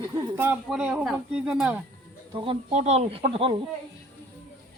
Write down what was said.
তারপরে হবো কি জানা, তখন পটল পটল।